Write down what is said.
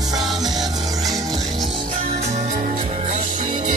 From every place.